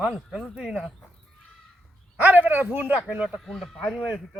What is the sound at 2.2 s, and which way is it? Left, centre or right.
Speech, right.